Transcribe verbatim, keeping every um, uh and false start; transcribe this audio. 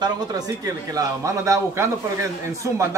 Otro así que, que la mamá lo andaba buscando, pero que en, en Zumba andaba.